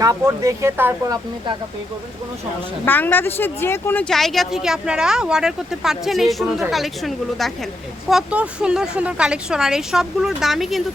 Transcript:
কাপড় দেখে তারপর আপনি টাকা পে করবেন, কোনো সমস্যা নেই। বাংলাদেশের যে কোনো জায়গা থেকে আপনারা অর্ডার করতে পারছেন এই সুন্দর কালেকশনগুলো। দেখেন কত সুন্দর সুন্দর কালেকশন, আর এই সবগুলোর দামই কিন্তু।